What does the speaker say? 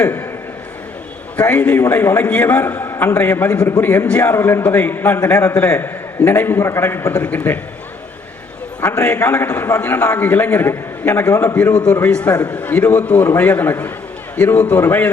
கைதி உடை வழங்கியவர் அன்றைய மதிப்பிற்குரிய எம்ஜிஆர் அவர்கள் என்பதை நான் இந்த நேரத்தில் நினைவு கூற கடமைப்பட்டிருக்கின்றேன். அன்றைய காலகட்டத்தில் பார்த்தீங்கன்னா நாங்கள் இளைஞர்கள். எனக்கு வந்து 21 வயசு தான் இருக்குது. 21 வயது எனக்கு. 21 வயது.